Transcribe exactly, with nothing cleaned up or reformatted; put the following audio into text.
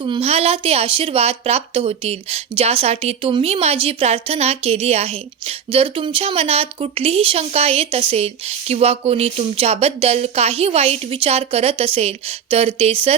तुम्हाला ते आशीर्वाद प्राप्त होतील ज्यासाठी तुम्ही माझी प्रार्थना केली आहे. जर तुमच्या मनात कुठलीही शंका येत असेल किंवा कोणी तुमच्याबद्दल काही वाईट विचार करत असेल तर ते सर्व.